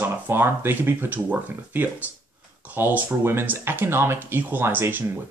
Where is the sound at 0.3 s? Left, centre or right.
Right.